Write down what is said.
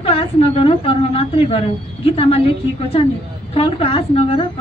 आश नगरौँ, कर्म मात्रै गरौँ। गीतामा लेखिएको छ नि, फलको आश नगर।